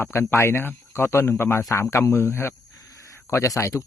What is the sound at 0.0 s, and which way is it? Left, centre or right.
Speech, left.